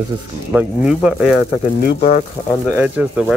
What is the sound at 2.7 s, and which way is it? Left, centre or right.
Speech, centre.